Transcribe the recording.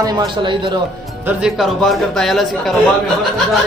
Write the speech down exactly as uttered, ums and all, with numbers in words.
माशाल्लाह इधर दर्जे कारोबार करता है, अल्लाह से कारोबार में बरकत डाले।